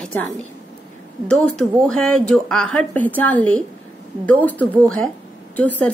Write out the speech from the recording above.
पहचान ले। दोस्त वो है जो आहट पहचान ले, दोस्त वो है जो सर।